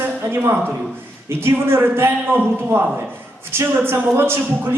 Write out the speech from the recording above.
Аніматорів, які вони ретельно готували, вчили це молодше покоління.